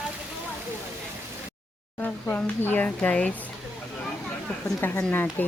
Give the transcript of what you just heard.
So from here, guys, pupuntahan natin.